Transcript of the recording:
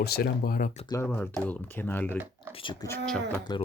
Porselen baharatlıklar var diyor oğlum. Kenarları küçük küçük çatlaklar.